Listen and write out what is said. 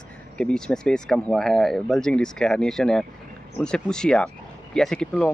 के बीच में स्पेस कम हुआ है, बल्जिंग डिस्क है, हर्निएशन है, उनसे पूछिए आप कि ऐसे कितने लोगों।